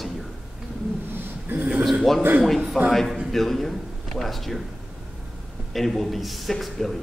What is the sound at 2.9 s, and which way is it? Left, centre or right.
Speech, centre.